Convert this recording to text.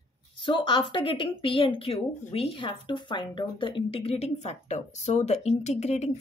So after getting P and Q, we have to find out the integrating factor. So the integrating